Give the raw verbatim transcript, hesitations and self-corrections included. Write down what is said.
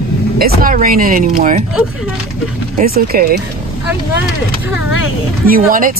It's not raining anymore. Okay. It's okay. I want it to rain. You want it